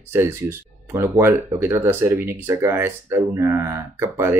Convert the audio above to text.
Celsius. Con lo cual lo que trata de hacer BingX acá es dar una capa de